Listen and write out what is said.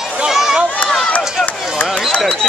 Wow, he's got two.